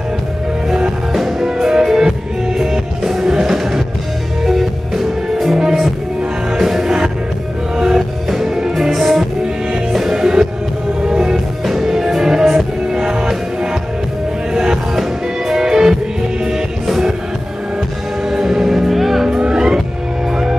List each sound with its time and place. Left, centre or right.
1.1 s music: centre
5.6 s music: centre
8.9 s music: centre
18.3 s music: centre
19.2 s vehicle: centre